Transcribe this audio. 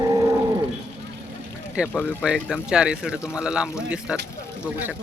ठेपा बिपा एकदम चारही सड तुम्हाला लांबून दिसतात, बघू शकता.